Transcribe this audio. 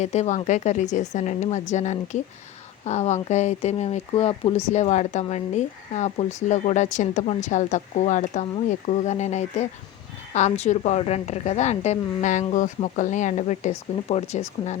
అయితే వంకాయ కర్రీ చేశానండి మధ్యాహ్నానికి. ఆ వంకాయ అయితే మేము ఎక్కువ పులుసులే వాడతామండి. ఆ పులుసులో కూడా చింతపండు చాలా తక్కువ వాడతాము. ఎక్కువగా నేనైతే ఆమ్చూర్ పౌడర్ అంటారు కదా, అంటే మ్యాంగోస్ ముక్కల్ని ఎండబెట్టేసుకుని పొడి చేసుకున్నాను.